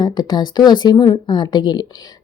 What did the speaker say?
तथास्तु असे म्हणून आत गेले.